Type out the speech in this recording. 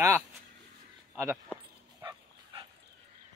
आजा।